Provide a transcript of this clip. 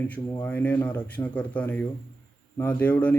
ఆయనే నా రక్షణకర్త అనియు నా దేవుడని.